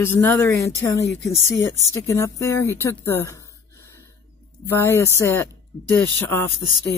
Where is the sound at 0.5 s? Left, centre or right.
Left.